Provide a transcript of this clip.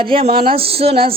మనస్సున.